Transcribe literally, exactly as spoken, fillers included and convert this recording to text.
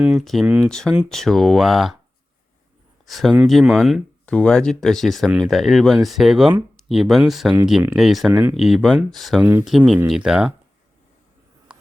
김춘추와 성김은 두 가지 뜻이 있습니다. 일 번 세금, 이 번 성김. 여기서는 이 번 성김입니다.